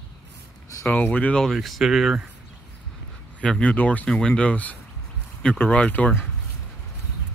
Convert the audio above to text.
So we did all the exterior. We have new doors, new windows, new garage door.